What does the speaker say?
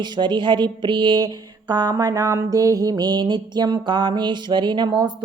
हरिप्रिये कामनां देहि मे नित्यं कामेश्वरि नमोऽस्तु।